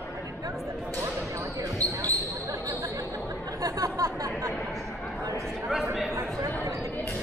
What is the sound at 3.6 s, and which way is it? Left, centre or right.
Chatter, right.